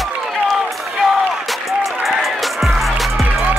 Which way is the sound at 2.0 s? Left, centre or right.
Centre.